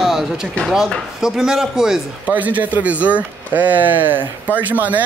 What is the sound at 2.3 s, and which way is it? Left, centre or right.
Speech, right.